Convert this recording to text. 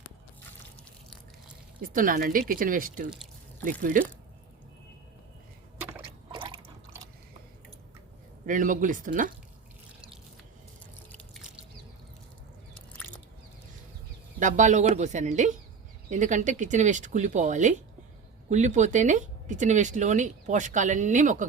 ఇస్తున్నానండి kitchen waste liquid. 2 మగ్గులు ఇస్తున్నా. డబ్బాలో కూడా పోసానండి, ఎందుకంటే కిచెన్ వేస్ట్ కుళ్ళిపోవాలి. కుళ్ళిపోతేనే కిచెన్ వేస్ట్లోని పోషకాలన్నీ మొక్కకు.